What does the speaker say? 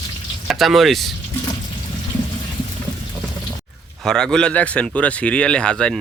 কাঁচামরিচ। হরাগুলো দেখছেন পুরো সিরিয়ালে হাজার।